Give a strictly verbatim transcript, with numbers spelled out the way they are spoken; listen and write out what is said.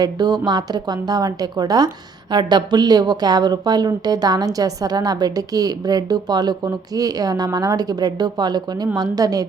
Bread మాత్ర కొందామంటే కూడా డబ్బులు లేవు. ఒక యాభై రూపాయలు ఉంటే దానం చేస్తారా? నా బిడ్డకి బ్రెడ్ పాలు కొనుక్కి, నా మనవడికి బ్రెడ్ పాలు కొని మందు అనేది.